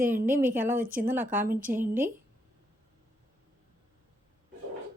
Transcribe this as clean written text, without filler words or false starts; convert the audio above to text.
చేయండి. మీకు ఎలా వచ్చిందో నాకు కామెంట్ చేయండి.